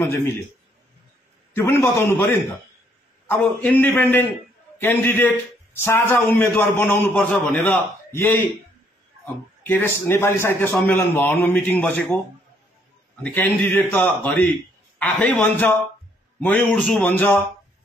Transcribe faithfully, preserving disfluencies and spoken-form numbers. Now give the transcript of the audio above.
चाहिँ मिल्यो, त्यो पनि बताउनु पर्यो नि त। अब इन्डिपेन्डेन्ट क्यान्डिडेट साझा उम्मेद्वार बनाउनु पर्छ भनेर यही के अरे नेपाली साहित्य सम्मेलन भवनमा मिटिङ बसेको, अनि क्यान्डिडेट त घरि आफै भन्छ मै उठ्छु भन्छ।